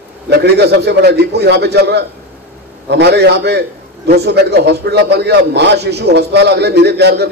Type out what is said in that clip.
लकड़ी का सबसे बड़ा डिपो यहाँ पे चल रहा है। हमारे यहाँ पे 200 बेड का हॉस्पिटल बन गया। माँ शिशु अस्पताल अगले महीने तैयार कर।